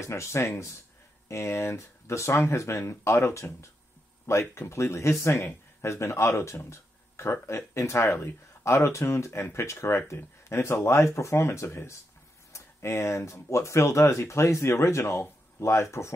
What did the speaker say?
Eisner sings, and the song has been auto-tuned, like completely. His singing has been auto-tuned entirely, auto-tuned and pitch corrected. And it's a live performance of his. And what Phil does, he plays the original live performance.